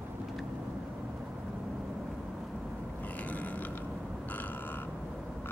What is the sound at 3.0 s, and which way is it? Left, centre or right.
Mechanisms, left.